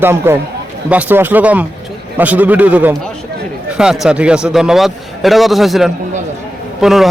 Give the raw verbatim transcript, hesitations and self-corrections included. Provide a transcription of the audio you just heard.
দাম কম, বাস্তব আসলো কম না শুধু ভিডিওতে কম? আচ্ছা ঠিক আছে, ধন্যবাদ। এটা কত চাইছিলেন? পনেরো।